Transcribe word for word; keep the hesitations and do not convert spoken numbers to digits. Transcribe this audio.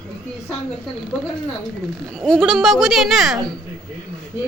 ती सांगेल का नाही, बघल ना उघडून. उघडून बघू दे ना. हे.